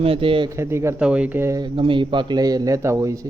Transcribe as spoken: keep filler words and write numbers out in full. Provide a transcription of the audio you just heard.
ગમે તે ખેતી કરતા હોય કે ગમે એ પાક લઈ લેતા હોય છે.